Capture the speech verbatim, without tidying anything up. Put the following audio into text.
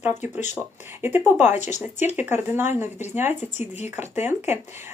Справді пройшло. І ти побачиш, настільки кардинально відрізняються ці дві картинки.